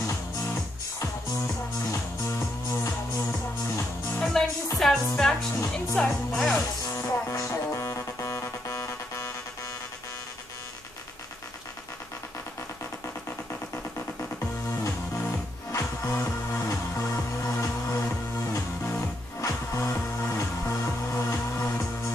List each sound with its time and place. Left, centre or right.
1.9 s music: left
4.2 s music: centre
5.7 s speech: centre
6.5 s music: left
15.7 s music: left